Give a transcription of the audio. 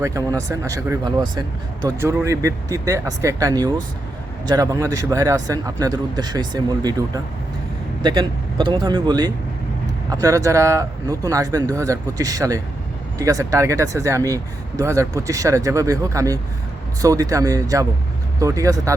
সবাই কেমন আছেন? আশা করি ভালো আছেন। তো জরুরি ভিত্তিতে আজকে একটা নিউজ, যারা বাংলাদেশের বাইরে আছেন আপনাদের উদ্দেশ্য হয়েছে মূল ভিডিওটা। দেখেন, প্রথমত আমি বলি, আপনারা যারা নতুন আসবেন 2025 সালে, ঠিক আছে, টার্গেট আছে যে আমি 2025 সালে যেভাবে হোক আমি সৌদিতে আমি যাব, তো ঠিক আছে।